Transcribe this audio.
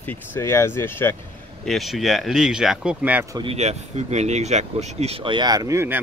Fix jelzések, és ugye légzsákok, mert hogy ugye függöny légzsákos is a jármű, nem.